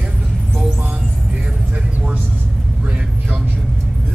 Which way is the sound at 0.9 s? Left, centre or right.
Right.